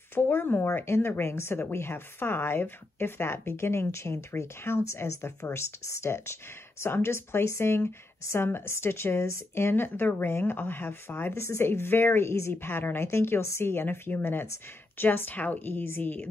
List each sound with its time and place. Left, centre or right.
0.1 s speech: left